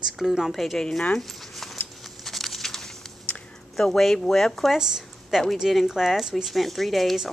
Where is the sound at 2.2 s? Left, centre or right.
Centre.